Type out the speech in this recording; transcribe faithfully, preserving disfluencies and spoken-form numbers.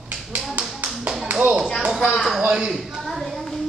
哦，我看你足欢喜。